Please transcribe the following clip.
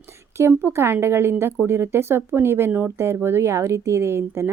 ಕೆಂಪು ಕಾಂಡಗಳಿಂದ ಕೂಡಿರುತ್ತೆ. ಸೊಪ್ಪು ನೀವೇ ನೋಡ್ತಾ ಇರ್ಬೋದು ಯಾವ ರೀತಿ ಇದೆ ಅಂತನ.